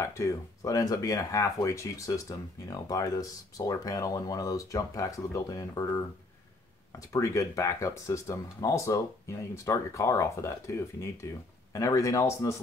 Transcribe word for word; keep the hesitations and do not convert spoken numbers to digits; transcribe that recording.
Too. So that ends up being a halfway cheap system. You know, buy this solar panel and one of those jump packs with a built-in inverter. That's a pretty good backup system. And also, you know, you can start your car off of that too if you need to. And everything else in this